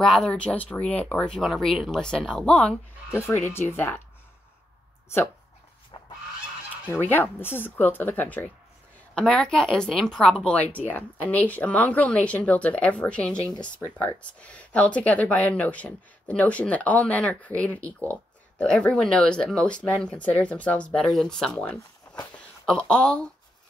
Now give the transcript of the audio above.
Rather just read it, or if you want to read it and listen along, feel free to do that. So here we go. This is the Quilt of a Country. America is an improbable idea, a mongrel nation built of ever-changing disparate parts, held together by a notion, the notion that all men are created equal, though everyone knows that most men consider themselves better than someone. Of all